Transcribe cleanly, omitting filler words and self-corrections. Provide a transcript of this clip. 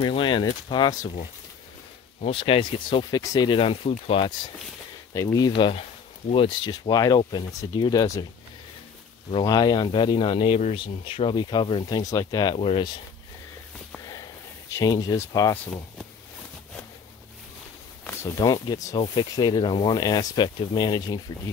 Your land, it's possible. Most guys get so fixated on food plots, they leave a woods just wide open. It's a deer desert. Rely on bedding on neighbors and shrubby cover and things like that, whereas change is possible. So don't get so fixated on one aspect of managing for deer.